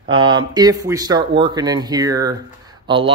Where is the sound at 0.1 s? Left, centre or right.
Centre.